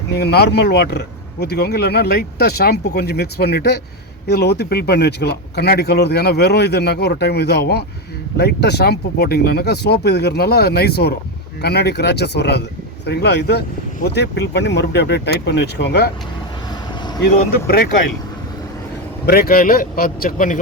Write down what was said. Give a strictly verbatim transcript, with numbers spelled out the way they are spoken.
நீங்கள் normal water ஊற்றிக்கோங்க. இல்லைன்னா லைட்டாக ஷாம்பு கொஞ்சம் மிக்ஸ் பண்ணிவிட்டு இதில் ஊற்றி ஃபில் பண்ணி வச்சுக்கலாம் கண்ணாடி கழுவுறதுக்கு. ஏன்னா வெறும் இதுனாக்கா ஒரு டைம் இதாகும். லைட்டாக ஷாம்பு போட்டிங்களானாக்கா சோப்பு இதுக்கிறதுனால நைஸ் வரும், கண்ணாடி கிராச்சஸ் வராது, சரிங்களா? இது ஊற்றி ஃபில் பண்ணி மறுபடியும் அப்படியே டைட் பண்ணி வச்சுக்கோங்க. இது வந்து brake oil. Brake oil பார்த்து செக் பண்ணிக்கோங்க.